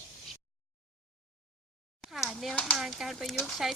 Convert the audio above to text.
ค่ะแนวทางการประยุกต์ใช้